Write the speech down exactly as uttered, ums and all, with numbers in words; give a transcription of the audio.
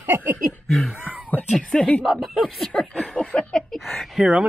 What'd you say? My boobs are in the way. Here, I'm gonna.